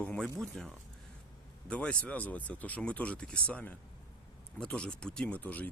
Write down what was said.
Майбутнього, давай зв'язуватися, то що ми теж такі самі, ми теж в путі, ми теж.